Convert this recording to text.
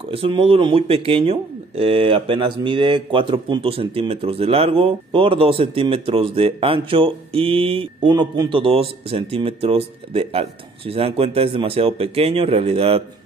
Es un módulo muy pequeño, apenas mide 4 centímetros de largo por 2 centímetros de ancho y 1.2 centímetros de alto. Si se dan cuenta, es demasiado pequeño, en realidad.